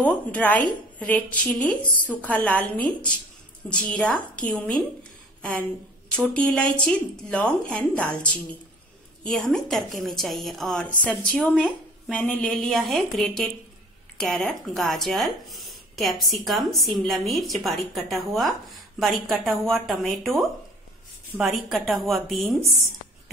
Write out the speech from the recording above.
दो dry red chilli, सूखा लाल मिर्च, जीरा, क्यूमिन एंड छोटी इलायची, लौंग एंड दालचीनी, ये हमें तड़के में चाहिए। और सब्जियों में मैंने ले लिया है ग्रेटेड कैरेट, गाजर, कैप्सिकम, शिमला मिर्च बारीक कटा हुआ, बारीक कटा हुआ टमाटो, बारीक कटा हुआ बीन्स।